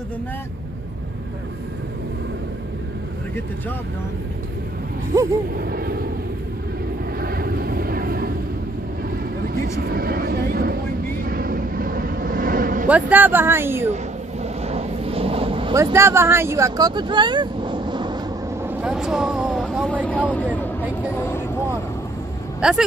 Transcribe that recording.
Than that, it'll get the job done. It'll get you from point A to point B. What's that behind you? What's that behind you? A cocoa dryer? That's a lake alligator, aka an iguana. That's